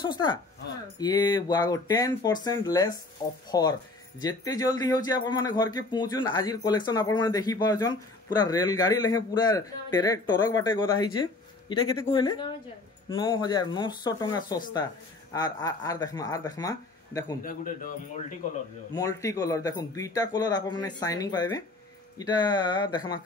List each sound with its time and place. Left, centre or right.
0.0 s a man's voice: centre
17.4 s speech: left
18.9 s a man's voice: centre